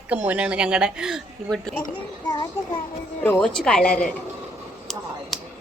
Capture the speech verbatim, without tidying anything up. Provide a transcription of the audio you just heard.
മോനാണ് ഞങ്ങളുടെ ഈ വീട്ടിൽ. Rose colour.